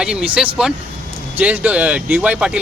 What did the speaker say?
माझी मिसेस पण DY Patil.